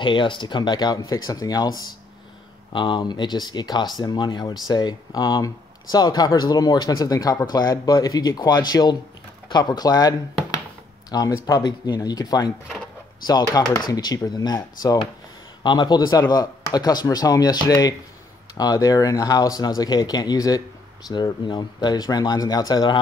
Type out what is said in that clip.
Pay us to come back out and fix something else. It costs them money, I would say. Solid copper is a little more expensive than copper clad, but if you get Quadshield copper clad, it's probably, you know, you could find solid copper that's gonna be cheaper than that. So I pulled this out of a customer's home yesterday. They're in a house, and I was like, hey, I can't use it. So they're, you know, I just ran lines on the outside of their house.